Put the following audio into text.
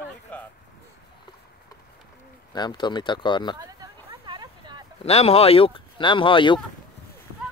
Nem tudom, mit akarnak. Nem halljuk, nem halljuk.